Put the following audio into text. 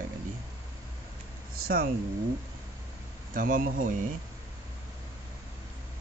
မယ်လी上午ဒါမှမဟုတ်ရင်။